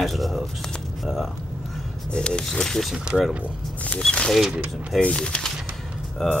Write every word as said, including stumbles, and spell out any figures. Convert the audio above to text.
Of the hooks. Uh, it's, it's just incredible. Just pages and pages. Uh,